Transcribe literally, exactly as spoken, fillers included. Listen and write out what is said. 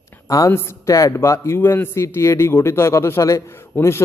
আনস্ট্যাড বা ইউএনসিটিএডি গঠিত হয় কত সালে? উনিশশো।